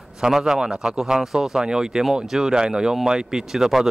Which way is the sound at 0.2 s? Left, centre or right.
Centre.